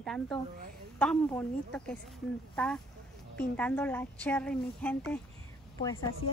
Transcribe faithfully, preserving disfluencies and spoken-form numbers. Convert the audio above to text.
Tanto tan bonito que está pintando la cherry, mi gente. Pues así.